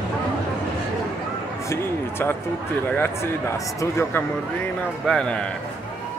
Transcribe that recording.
Sì, ciao a tutti ragazzi da Studio Camorrino. Bene.